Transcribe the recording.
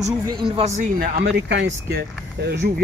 Żółwie inwazyjne, amerykańskie żółwie.